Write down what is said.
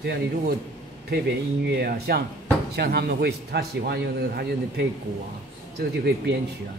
对啊，你如果配别音乐啊，像他们会，他喜欢用那个，他就能配鼓啊，这个就可以编曲啊。